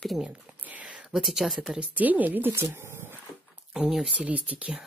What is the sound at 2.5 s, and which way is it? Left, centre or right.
Speech, right.